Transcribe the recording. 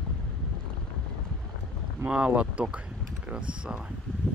Молоток. Красава.